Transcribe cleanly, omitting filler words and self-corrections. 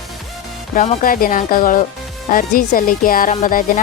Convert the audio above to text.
ಪ್ರಮುಖ ದಿನಾಂಕಗಳು: ಅರ್ಜಿ ಸಲ್ಲಿಕೆ ಆರಂಭದ ದಿನಾಂಕ.